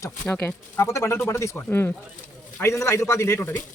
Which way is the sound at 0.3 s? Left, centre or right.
Centre.